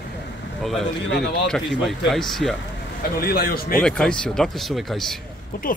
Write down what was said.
Pogledajte, vidite, čak ima i kajsija. Ajmo lila još. Ove kajsije, odakle su ove kajsije? Pa to.